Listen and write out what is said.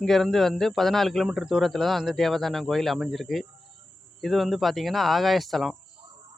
இங்கேருந்து வந்து 14 கிலோமீட்டர் தூரத்தில் தான் அந்த தேவதானம் கோயில் அமைஞ்சிருக்கு. இது வந்து பார்த்திங்கன்னா ஆகாயஸ்தலம்.